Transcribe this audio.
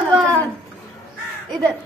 इधर।